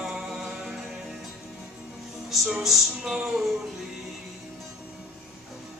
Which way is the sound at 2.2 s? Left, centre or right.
Centre.